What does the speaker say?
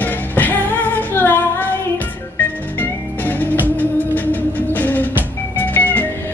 Pack light.